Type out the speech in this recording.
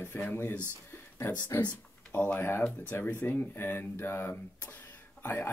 Family is that's all I have. That's everything. And I